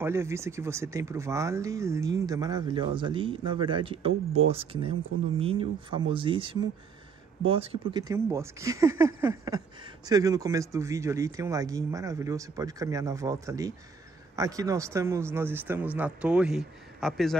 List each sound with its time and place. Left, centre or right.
0.0 s speech: centre